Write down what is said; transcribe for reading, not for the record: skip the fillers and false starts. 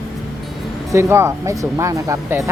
ซึ่งก็ไม่สูงมากนะครับ แต่ถ้า